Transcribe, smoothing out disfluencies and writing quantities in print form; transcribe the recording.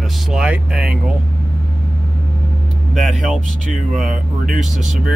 A slight angle that helps to reduce the severity.